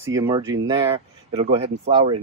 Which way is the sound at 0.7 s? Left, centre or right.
Centre.